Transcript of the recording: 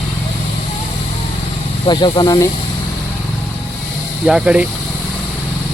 प्रशासनाने याकडे.